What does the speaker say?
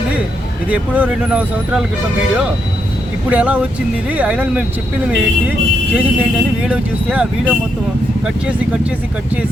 ఇది ఎప్పుడో 2.5 సంవత్సరాల క్రితం వీడియో, ఇప్పుడు ఎలా వచ్చింది ఇది, అయినా మేము చెప్పింది ఏంటి, చేసింది ఏంటి అని వీడియో చూస్తే ఆ వీడియో మొత్తం కట్ చేసి కట్ చేసి కట్ చేసి.